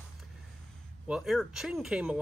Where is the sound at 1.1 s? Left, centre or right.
Centre.